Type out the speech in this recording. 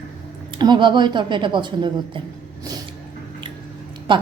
আমার বাবা ওই তরকারিটা পছন্দ করতেন।